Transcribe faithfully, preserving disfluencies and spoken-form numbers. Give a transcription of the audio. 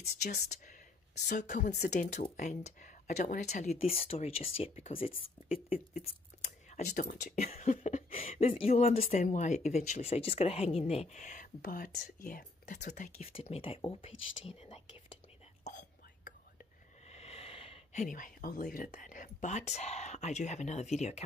It's just so coincidental, and I don't want to tell you this story just yet because it's, it, it, it's, I just don't want to. You'll understand why eventually, so you just got to hang in there. But yeah, that's what they gifted me. They all pitched in and they gifted me that. Oh my God. Anyway, I'll leave it at that. But I do have another video coming.